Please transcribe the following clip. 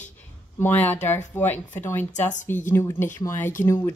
Mea derch Woakjen vedeent, sest wia Jnod nich mea Jnod.